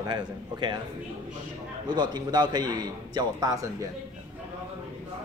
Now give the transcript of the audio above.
太小声，OK 啊。如果听不到，可以叫我大声点。